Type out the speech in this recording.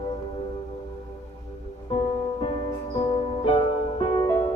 (no speech)